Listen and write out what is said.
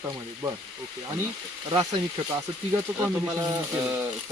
खतामध्ये, बर, ओके. आणि रासायनिक खत, असं तिघाचं आता तुम्हाला कॉम्बिनेशन.